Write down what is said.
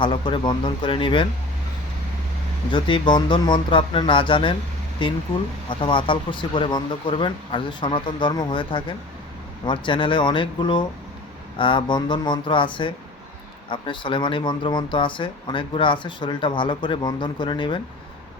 ভালো করে বন্ধন করে নেবেন। যদি বন্ধন মন্ত্র আপনি না জানেন, তিনকুল অথবা আতাল কুরসি পরে বন্ধ করবেন। আর যদি সনাতন ধর্ম হয়ে থাকেন, আমার চ্যানেলে অনেকগুলো বন্ধন মন্ত্র আছে, আপনি সোলেমানি মন্ত্র আছে, অনেকগুলো আছে। শরীরটা ভালো করে বন্ধন করে নেবেন।